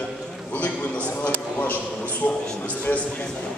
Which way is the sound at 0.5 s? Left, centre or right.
Left.